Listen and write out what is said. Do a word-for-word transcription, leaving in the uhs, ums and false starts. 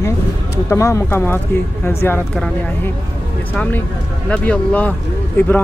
हैं तो तमाम मकामात की ज़ियारत कराने आए हैं। ये सामने नबी अल्लाह इब्राहिम।